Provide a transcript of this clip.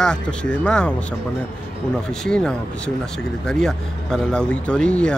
Gastos y demás, vamos a poner una oficina o quizá una secretaría para la auditoría.